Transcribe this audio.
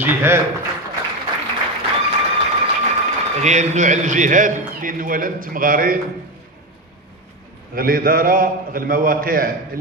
Ljihad, ɣ yan nnuɛ n ljihad lli nn walant temɣarin ɣ lidara, ɣ lmawaqiɛ.